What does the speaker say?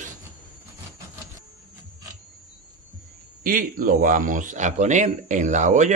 Y lo vamos a poner en la olla.